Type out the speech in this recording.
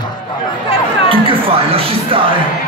Tu che fai? Lasci stare?